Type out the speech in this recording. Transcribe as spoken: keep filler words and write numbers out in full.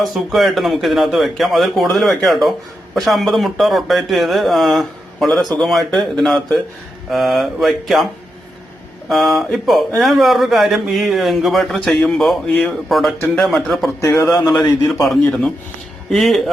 സുഖമായിട്ട് നമുക്ക് ഇതിനകത്ത് വെക്കാം. അതിൽ കൂടുതൽ വെക്കാം കേട്ടോ. പക്ഷെ അമ്പത് മുട്ട റൊട്ടേറ്റ് ചെയ്ത് ആ, വളരെ സുഖമായിട്ട് ഇതിനകത്ത് ആ, വെക്കാം. ആ, ഇപ്പോ ഞാൻ വേറൊരു കാര്യം ഈ ഇൻക്യുബേറ്റർ ചെയ്യുമ്പോൾ ഈ പ്രൊഡക്റ്റിന്റെ മറ്റൊരു പ്രത്യേകത എന്നുള്ള രീതിയിൽ പറഞ്ഞിരുന്നു. ഈ.